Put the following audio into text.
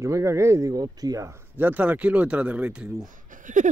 Yo me cagué y digo, hostia, ya están aquí los extraterrestres, tú.